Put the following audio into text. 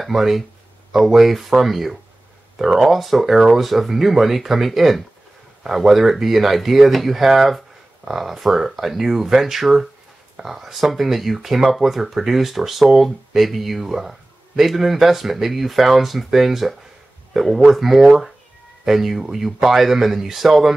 Money away from you. There are also arrows of new money coming in, whether it be an idea that you have for a new venture, something that you came up with or produced or sold. Maybe you made an investment. Maybe you found some things that were worth more and you buy them and then you sell them.